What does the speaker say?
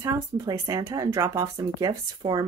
House and play Santa and drop off some gifts for